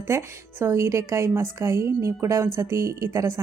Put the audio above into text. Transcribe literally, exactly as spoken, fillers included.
So ಹೀರೆಕಾಯಿ ಮಸ್ಕಾಯಿ ನೀವು ಕೂಡ ಒಂದು ಸತಿ ಈ ಥರ.